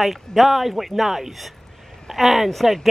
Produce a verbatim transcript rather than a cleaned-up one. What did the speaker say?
Guys with knives and said,